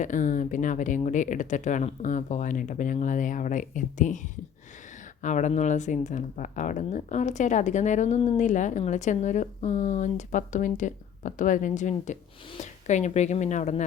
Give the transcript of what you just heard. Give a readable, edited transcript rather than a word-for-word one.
പിന്നെ അവരെയും കൂടി എടുത്തിട്ട് വേണം പോകാനായിട്ട്. അപ്പോൾ ഞങ്ങളതേ അവിടെ എത്തി. അവിടെ നിന്നുള്ള സീൻസാണ്. അപ്പോൾ അവിടെ നിന്ന് കുറച്ച് നേരം, അധികം നേരമൊന്നും നിന്നില്ല. ഞങ്ങൾ ചെന്നൊരു 5-10 മിനിറ്റ്, 10-15 മിനിറ്റ് കഴിഞ്ഞപ്പോഴേക്കും പിന്നെ അവിടെ നിന്ന്.